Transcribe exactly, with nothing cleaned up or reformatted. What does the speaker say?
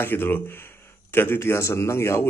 Gitu loh. Jadi dia seneng ya.